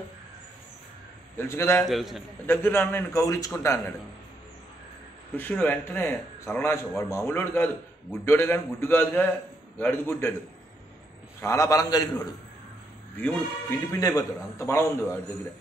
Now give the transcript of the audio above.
తెలుసు కదా, దగ్గర నేను కౌగిలించుకుంటా అన్నాడు. కృష్ణుడు వెంటనే సర్వనాశం. వాడు మామూలుడు కాదు, గుడ్డోడే కానీ గుడ్డు కాదుగా, గాడిద గుడ్డాడు, చాలా బలం కలిగినవాడు. భీముడు పిండి పిండి అయిపోతాడు, అంత బలం ఉంది వాడి దగ్గర.